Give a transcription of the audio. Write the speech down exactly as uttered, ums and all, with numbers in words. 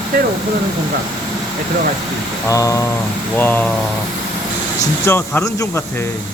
새로 오픈하는 공간에 들어갈 수도 있어요. 아, 와. 진짜 다른 종 같아.